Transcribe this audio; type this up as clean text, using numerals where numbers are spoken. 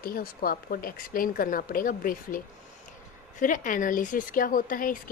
है उसको आपको एक्सप्लेन करना पड़ेगा ब्रीफली। फिर एनालिसिस क्या होता है, इसकी।